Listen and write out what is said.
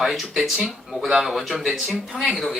Y축 대칭, 뭐 그 다음에 원점 대칭, 평행 이동.